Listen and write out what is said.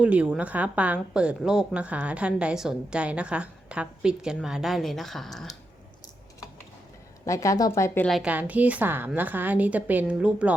หลิวนะคะ ปางเปิดโลกนะคะ ท่านใดสนใจนะคะ ทักปิดกันมาได้เลยนะคะ รายการต่อไปเป็นรายการที่ 3 นะคะ อันนี้จะเป็นรูปหล่อ